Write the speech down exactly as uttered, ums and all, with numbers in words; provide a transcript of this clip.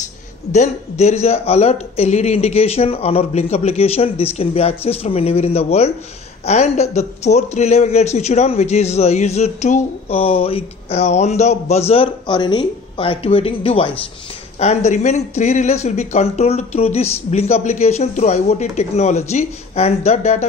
Then there is a alert L E D indication on our Blynk application. This can be accessed from anywhere in the world. And the fourth relay will get switched on, which is uh, used to uh, uh, on the buzzer or any activating device. And the remaining three relays will be controlled through this Blynk application through I O T technology, and that data